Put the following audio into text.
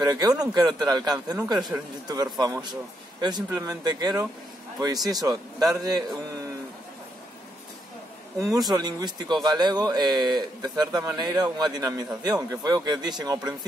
Pero é que eu non quero ter alcance, eu non quero ser un youtuber famoso. Eu simplemente quero, pois iso, darlle un uso lingüístico galego e, de certa maneira, unha dinamización, que foi o que dixen ao principio.